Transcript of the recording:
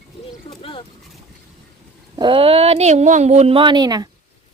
เออ นี่ม่วงบุญบ่นี่นะ